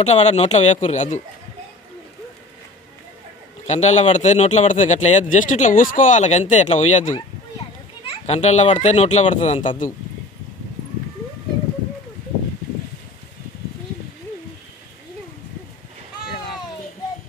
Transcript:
నోట్ల వేయకుర్రి, అద్దు. కంట్రోల్లో పడుతుంది, నోట్లో పడుతుంది, గట్ల వేయద్దు. జస్ట్ ఇట్లా ఊసుకోవాలి అంతే, ఇట్లా పోయద్దు. కంట్రోల్లో పడితే నోట్లో పడుతుంది అంత అద్దు.